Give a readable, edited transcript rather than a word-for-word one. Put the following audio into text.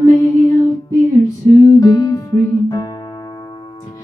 May appear to be free.